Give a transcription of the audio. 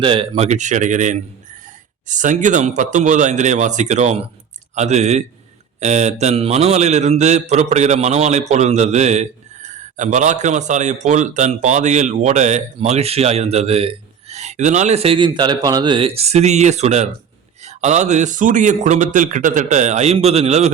மகிழ்ச்சி அடைகிறேன். சங்கீதம் 19:5 வாசிக்கிறோம். அது தன் மணவாளையிலிருந்து புறப்படுகிற மணவாளை போல் இருந்தது, பராக்கிரமசாலையை போல் தன் பாதையில் ஓட மகிழ்ச்சியாயிருந்தது. இதனாலே செய்தியின் தலைப்பானது சிறிய சுடர். அதாவது சூரிய குடும்பத்தில் கிட்டத்தட்ட 50 நிலவுகள்.